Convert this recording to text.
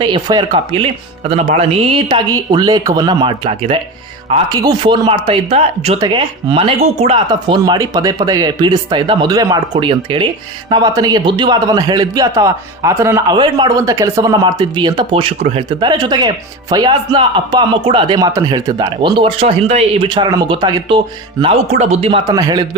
FIR ಕಾಪಿಯಲ್ಲಿ ಅದನ್ನು ಬಹಳ ನೀಟಾಗಿ ಉಲ್ಲೇಖವನ್ನು ಮಾಡಲಾಗಿದೆ. ಆಕೆಗೂ ಫೋನ್ ಮಾಡ್ತಾ ಇದ್ದ, ಜೊತೆಗೆ ಮನೆಗೂ ಕೂಡ ಆತ ಫೋನ್ ಮಾಡಿ ಪದೇ ಪದೇ ಪೀಡಿಸ್ತಾ ಇದ್ದ, ಮದುವೆ ಮಾಡಿಕೊಡಿ ಅಂತ ಹೇಳಿ. ನಾವು ಆತನಿಗೆ ಬುದ್ಧಿವಾದವನ್ನು ಹೇಳಿದ್ವಿ, ಅಥವಾ ಆತನನ್ನು ಅವಾಯ್ಡ್ ಮಾಡುವಂಥ ಕೆಲಸವನ್ನು ಮಾಡ್ತಿದ್ವಿ ಅಂತ ಪೋಷಕರು ಹೇಳ್ತಿದ್ದಾರೆ. ಜೊತೆಗೆ ಫಯಾಜ್ನ ಅಪ್ಪ ಅಮ್ಮ ಕೂಡ ಅದೇ ಮಾತನ್ನು ಹೇಳ್ತಿದ್ದಾರೆ. ಒಂದು ವರ್ಷ ಹಿಂದೆ ಈ ವಿಚಾರ ನಮಗೆ ಗೊತ್ತಾಗಿತ್ತು, ನಾವು ಕೂಡ ಬುದ್ಧಿ ಮಾತನ್ನು ಹೇಳಿದ್ವಿ.